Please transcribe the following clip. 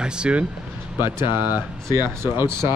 Soon. But so yeah, so outside.